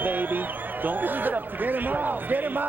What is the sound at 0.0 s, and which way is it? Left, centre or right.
A man's voice, right.